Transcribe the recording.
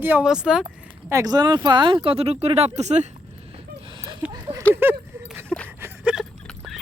কি অবস্থা, একজনের পা কতটুকু করে ডাবতেছে।